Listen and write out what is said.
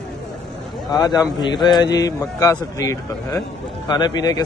आज हम फिर रहे हैं जी मक्का स्ट्रीट पर है, खाने पीने के।